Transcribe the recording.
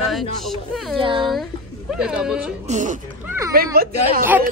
Yeah. The double chin. Wait, what the?